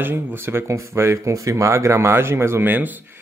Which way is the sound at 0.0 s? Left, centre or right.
Right.